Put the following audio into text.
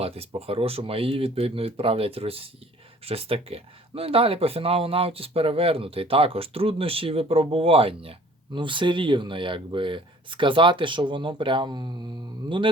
По-хорошому, а її, відповідно, відправлять Росії. Щось таке. Ну і далі по фіналу Наутіс перевернутий. Також труднощі і випробування. Ну, все рівно, якби сказати, що воно прям, ну, не.